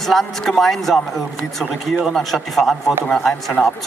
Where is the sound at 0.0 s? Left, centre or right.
Centre.